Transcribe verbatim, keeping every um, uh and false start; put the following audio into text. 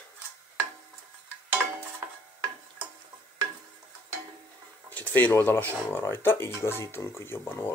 Kicsit féloldalasan van rajta, így igazítunk, hogy jobban.